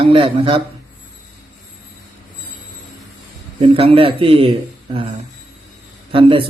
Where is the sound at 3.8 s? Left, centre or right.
Right.